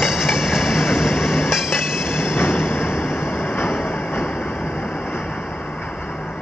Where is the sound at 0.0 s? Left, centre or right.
Centre.